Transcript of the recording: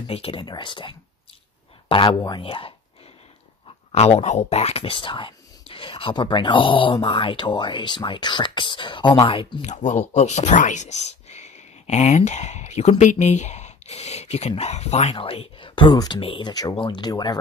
Make it interesting. But I warn you, I won't hold back this time. I'll bring all my toys, my tricks, all my little surprises. And if you can beat me, if you can finally prove to me that you're willing to do whatever